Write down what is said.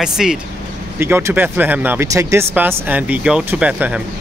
I see it. We go to Bethlehem now. We take this bus and we go to Bethlehem.